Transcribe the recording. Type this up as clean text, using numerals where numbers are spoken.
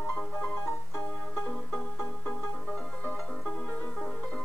(no speech)